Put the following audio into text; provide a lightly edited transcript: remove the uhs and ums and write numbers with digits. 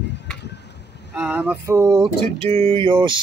I'm a fool to do your